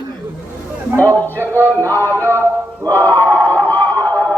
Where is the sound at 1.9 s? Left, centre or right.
Left.